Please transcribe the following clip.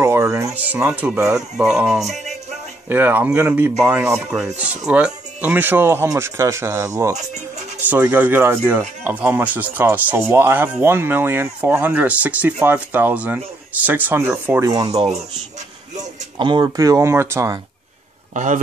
Earnings, not too bad, but yeah, I'm gonna be buying upgrades. Right, let me show how much cash I have. Look, so you guys get an idea of how much this costs. So I have $1,465,641. I'm gonna repeat it one more time. I have